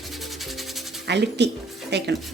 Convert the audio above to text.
அழுத்தி தேய்க்கணும்.